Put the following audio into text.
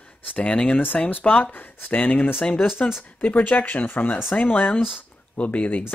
Standing in the same spot, standing in the same distance, the projection from that same lens will be the